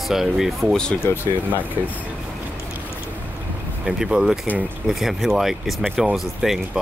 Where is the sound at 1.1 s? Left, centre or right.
Left.